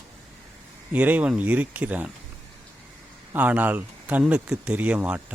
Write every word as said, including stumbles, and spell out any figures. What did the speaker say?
இறைவன் இருக்கிறான், ஆனால் கண்ணுக்கு தெரிய மாட்டான்.